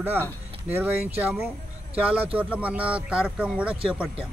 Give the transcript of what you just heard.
కూడా నిర్వహించాము. చాలా చోట్ల మన కార్యక్రమం కూడా చేపట్టాము.